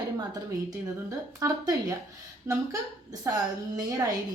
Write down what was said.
കാര്യം മാത്രം വെയിറ്റ് ചെയ്യുന്നതുകൊണ്ട് അർത്ഥമില്ല. നമുക്ക് നേരായ.